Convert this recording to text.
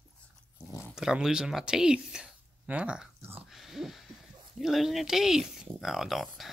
But I'm losing my teeth. Why? You're losing your teeth. No, don't.